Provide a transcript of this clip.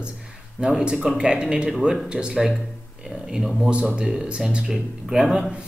Now it's a concatenated word, just like most of the Sanskrit grammar.